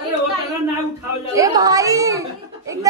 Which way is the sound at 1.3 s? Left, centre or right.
Centre.